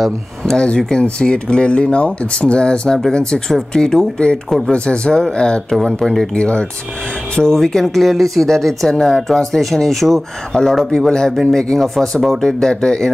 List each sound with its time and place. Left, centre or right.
0.6 s speech: centre
4.5 s speech: centre
4.7 s speech: centre
5.7 s speech: centre
6.3 s speech: left